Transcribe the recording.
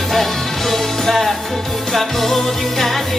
쿵파 쿵파 모든.